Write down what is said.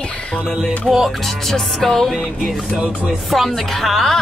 Walked to school from the car.